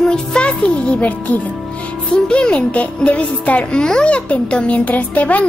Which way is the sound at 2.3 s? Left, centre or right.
Left.